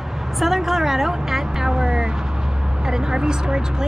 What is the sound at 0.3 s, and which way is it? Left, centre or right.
A woman's voice, centre.